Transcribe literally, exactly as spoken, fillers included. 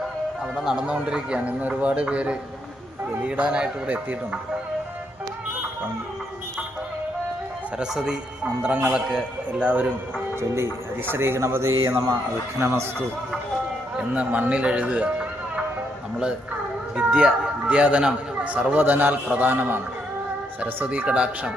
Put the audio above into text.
അവിടെ നടന്നുകൊണ്ടിരിക്കുകയാണ്. ഇന്ന് ഒരുപാട് പേര് ബലിയിടാനായിട്ട് ഇവിടെ എത്തിയിട്ടുണ്ട്. അപ്പം സരസ്വതി മന്ത്രങ്ങളൊക്കെ എല്ലാവരും ചൊല്ലി ഹരിശ്രീ ഗണപതിയെ നമ അവിഘ്നമസ്തു എന്ന് മണ്ണിലെഴുതുക. നമ്മൾ വിദ്യ വിദ്യാധനം സർവധനാൽ പ്രധാനമാണ്. സരസ്വതി കടാക്ഷം.